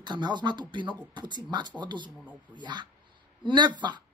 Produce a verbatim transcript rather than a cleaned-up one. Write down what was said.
And my husband to be not go put him mouth for all those who no know. Yeah. Never.